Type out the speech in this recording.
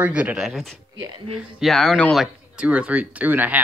Very good at it. Yeah, I don't know, like 2 or 3, 2.5.